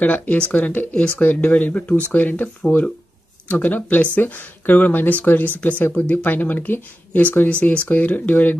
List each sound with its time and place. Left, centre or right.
0.0 s speech: left